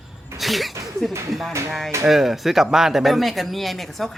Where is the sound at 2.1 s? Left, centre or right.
Centre.